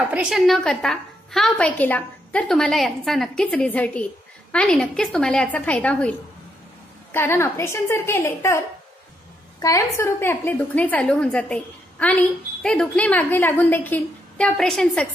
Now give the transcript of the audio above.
Operation न करता हा उपाय केला तर तुम्हाला याचा नक्कीच रिझल्ट येईल आणि नक्कीच तुम्हाला याचा फायदा होईल. कारण ऑपरेशन जर केले तर कायमस्वरूपी आपले दुखणे चालू होऊन जाते आणि ते दुखणे मागे लागून देखील ते ऑपरेशन सक्सेस.